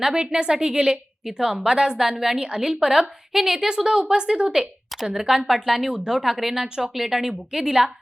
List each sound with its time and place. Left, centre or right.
0.0 s speech: centre
1.2 s a woman's voice: centre
1.5 s a woman's voice: centre
5.6 s a woman's voice: centre